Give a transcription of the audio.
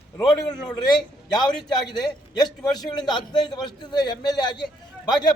ರೋಡ್ಗಳು ನೋಡ್ರಿ ಯಾವ ರೀತಿ ಆಗಿದೆ. ಎಷ್ಟು ವರ್ಷಗಳಿಂದ, 15 ವರ್ಷದಿಂದ MLA ಆಗಿ.